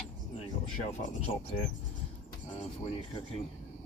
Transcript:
And then you've got a shelf up the top here for when you're cooking.